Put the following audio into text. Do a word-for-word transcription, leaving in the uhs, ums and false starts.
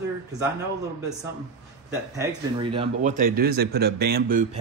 Because I know a little bit something. That peg's been redone, but what they do is they put a bamboo peg.